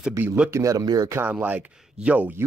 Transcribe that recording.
To be looking at Amir Khan like, yo, you